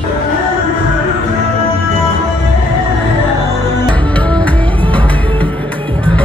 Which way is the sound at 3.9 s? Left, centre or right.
Centre.